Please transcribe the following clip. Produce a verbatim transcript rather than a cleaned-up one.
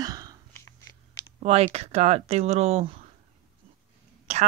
Like, got the little